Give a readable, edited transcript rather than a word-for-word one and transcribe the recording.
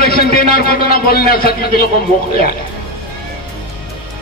देणार कुठं ना बोलण्यासाठी ते लोक मोकळे आहे.